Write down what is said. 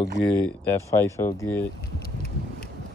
Good. That fight felt good.